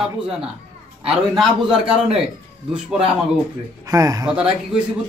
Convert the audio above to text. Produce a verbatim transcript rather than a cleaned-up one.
বুঝে না, আর ওই না বোঝার কারণে দুষ্পরে আমাকে উপরে। হ্যাঁ হ্যাঁ। কথাটা কি কইছি?